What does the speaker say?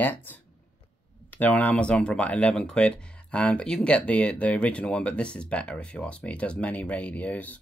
They're on Amazon for about 11 quid, but you can get the original one, but this is better if you ask me. It does many radios.